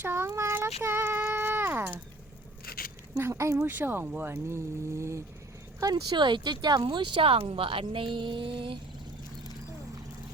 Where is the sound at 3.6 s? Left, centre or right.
Right.